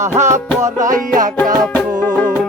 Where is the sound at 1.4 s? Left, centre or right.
Centre.